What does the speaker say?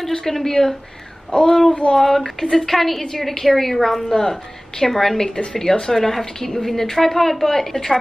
Just gonna be a little vlog because it's kind of easier to carry around the camera and make this video so I don't have to keep moving the tripod, but the tripod